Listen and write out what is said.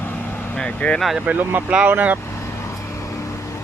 แม่แกน่าจะไปล้มมะพร้าวนะครับ